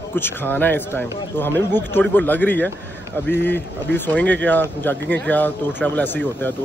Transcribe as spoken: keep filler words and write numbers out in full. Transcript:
कुछ खाना है इस टाइम, तो हमें भी भूख थोड़ी बहुत लग रही है। अभी अभी सोएंगे क्या, जागेंगे क्या, तो ट्रैवल ऐसे ही होता है। तो।